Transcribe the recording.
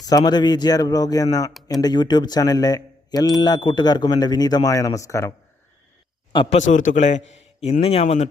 Samad VGR vlog എന്ന എന്റെ YouTube ചാനലിലെ എല്ലാ കൂട്ടുകാർക്കും എന്റെ വിനീതമായ നമസ്കാരം. അപ്പം സുഹൃത്തുക്കളെ, ഇന്ന് ഞാൻ വന്നിട്ടുള്ളത്